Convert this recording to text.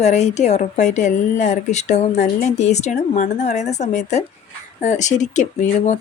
Variety ഉറപ്പായിട്ട് എല്ലാവർക്കും ഇഷ്ടവും നല്ല ടേസ്റ്റാണ്. മണമെന്ന് പറയുന്ന സമയത്ത് ശരിക്കും വീട്.